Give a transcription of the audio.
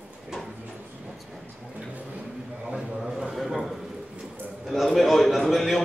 Να δούμε, όχι, να δούμε λίγο.